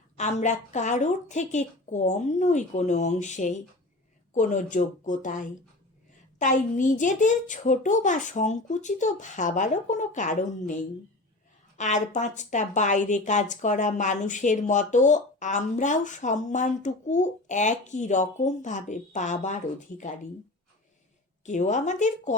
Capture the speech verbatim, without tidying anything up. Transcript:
আমরা কারোর থেকে কম নই কোনো অংশে, কোনো যোগ্যতায়। তাই নিজেদের ছোট বা সংকুচিত ভাবারও কোনো কারণ নেই। আর পাঁচটা বাইরে কাজ করা মানুষের মতো আমরাও সম্মানটুকু একই রকমভাবে পাবার অধিকারী। কেউ আমাদের।